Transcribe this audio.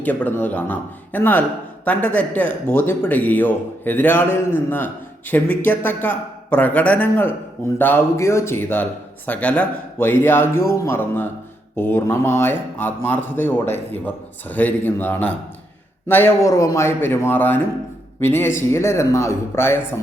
ക്കപ്പെടുന്നത് കാണാം. എന്നാൽ തന്റെ തെറ്റ് ബോധ്യപ്പെടുകയോ എതിരാളിയിൽ നിന്ന് ക്ഷമിക്കത്തക്ക പ്രകടനങ്ങൾ ഉണ്ടാവുകയോ ചെയ്താൽ സകല വൈരാഗ്യവും മറന്ന് പൂർണ്ണമായ ആത്മാർത്ഥതയോടെ ഇവർ സഹകരിക്കുന്നതാണ്. നയപൂർവമായി പെരുമാറാനും വിനയശീലരെന്ന അഭിപ്രായം.